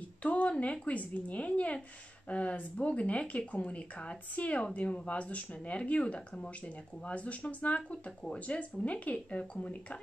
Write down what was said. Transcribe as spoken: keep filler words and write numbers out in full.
I to neko izvinjenje zbog neke komunikacije, ovdje imamo vazdušnu energiju, dakle možda i neku vazdušnom znaku takođe, zbog neke komunikacije.